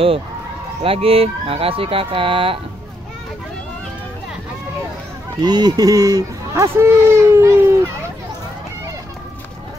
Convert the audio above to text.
Tuh, lagi, makasih kakak. Hihi, asik.